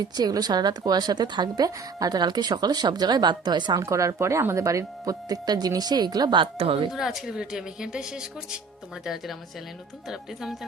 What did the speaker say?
দিচ্ছি, এগুলো সারা রাত কুয়াশাতে থাকবে, আর কালকে সকালে সব জায়গায় বাঁধতে হয়। স্নান করার পরে আমাদের বাড়ির প্রত্যেকটা জিনিসে এগুলো বাঁধতে হবে। বন্ধুরা, আজকের ভিডিওটি আমি এখানটাই শেষ করছি। তোমরা যারা যারা আমার চ্যানেলে নতুন তারা প্লিজ আমার।